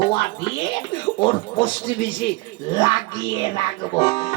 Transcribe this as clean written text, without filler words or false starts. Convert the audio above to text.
দিয়ে ওর পোস্ট বেশি লাগিয়ে রাখবো।